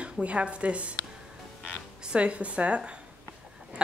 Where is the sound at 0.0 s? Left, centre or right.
Right.